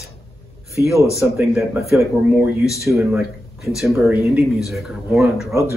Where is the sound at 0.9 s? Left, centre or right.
Centre.